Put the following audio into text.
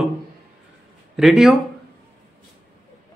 Ready हो?